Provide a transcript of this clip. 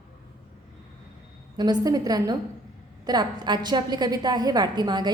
नमस्ते मित्रांनो, तर आजची आपली कविता आहे वाढती महागाई.